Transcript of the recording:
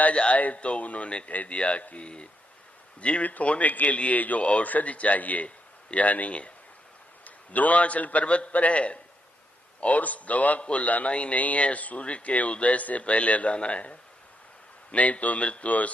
आज आए तो उन्होंने कह दिया कि जीवित होने के लिए जो औषधि चाहिए यह नहीं है, द्रोणाचल पर्वत पर है और उस दवा को लाना ही नहीं है, सूर्य के उदय से पहले लाना है, नहीं तो मृत्यु।